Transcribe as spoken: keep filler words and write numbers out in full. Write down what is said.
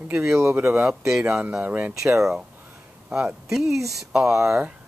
I'll give you a little bit of an update on uh, Ranchero. Uh, these are